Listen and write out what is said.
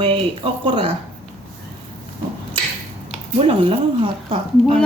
May okra. Oh. Walang lang hata.